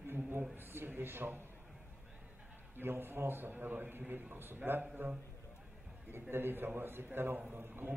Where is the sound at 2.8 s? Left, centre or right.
Right.